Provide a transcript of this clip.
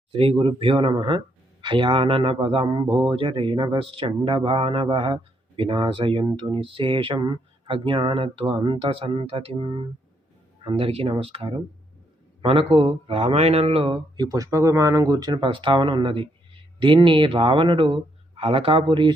శ్రీ గురుభ్యో నమః. హయానన పదాంభోజ రేణవశ్చండభానవః వినాశయంతు నిశ్శేషం అజ్ఞానధ్వాంత సంతతిం. అందరికీ నమస్కారం. మనకు రామాయణంలో ఈ పుష్పక విమానం గూర్చిన ప్రస్తావన ఉన్నది. దీన్ని రావణుడు అలకాపురి.